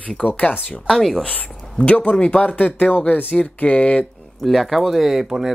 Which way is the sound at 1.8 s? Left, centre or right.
Left.